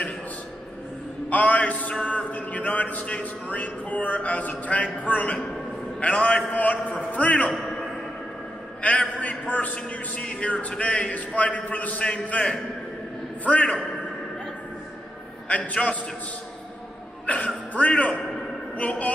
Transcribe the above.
I served in the United States Marine Corps as a tank crewman, and I fought for freedom. Every person you see here today is fighting for the same thing: freedom and justice. Freedom will